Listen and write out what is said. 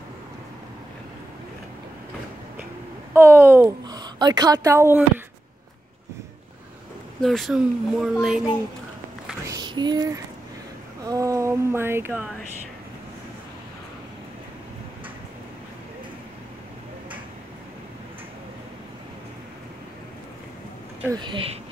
Oh, I caught that one. There's some more lightning here. Oh my gosh. Okay.